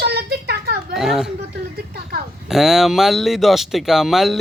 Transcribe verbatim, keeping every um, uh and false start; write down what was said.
বোতলের দিক তাকাও, হ্যাঁ। বোতলের দিক তাকাও। হ্যাঁ, মারলি দশ টাকা, মারলি।